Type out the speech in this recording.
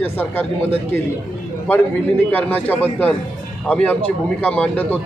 सरकारने मदत केली, पण विलिनीकरणाच्या बद्दल आम्ही आमची भूमिका मांडत होतो.